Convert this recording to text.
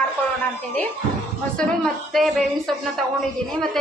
ಮಾಡ್ಕೊಳ್ಳೋಣ ಅಂತೇಳಿ ಮೊಸರು ಮತ್ತು ಬೇವಿನ ಸೊಪ್ಪನ್ನ ತೊಗೊಂಡಿದ್ದೀನಿ. ಮತ್ತು.